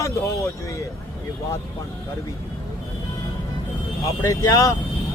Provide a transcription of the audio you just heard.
હોવો જોઈએ, એ વાત પણ કરવી જોઈએ. આપણે ત્યાં.